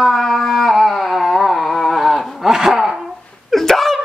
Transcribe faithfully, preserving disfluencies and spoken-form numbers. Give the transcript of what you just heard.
Stop!